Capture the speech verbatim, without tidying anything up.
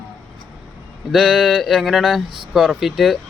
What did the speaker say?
ഇത് എങ്ങനെയാണ് square feet?